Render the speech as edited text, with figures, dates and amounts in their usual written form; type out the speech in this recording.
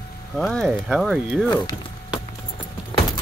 Hi, how are you?